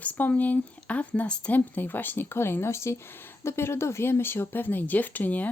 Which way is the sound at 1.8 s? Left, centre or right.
Left.